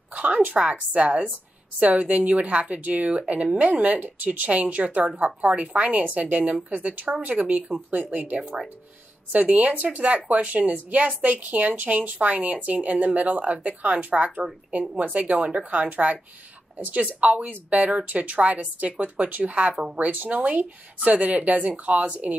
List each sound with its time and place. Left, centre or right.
0.1 s a woman's voice: right